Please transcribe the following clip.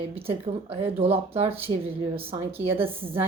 Bir takım dolaplar çevriliyor sanki ya da sizden.